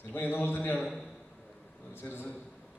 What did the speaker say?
Cinema ചെയ്യുന്ന പോലെ തന്നെയാണ്. സീരിയസ്.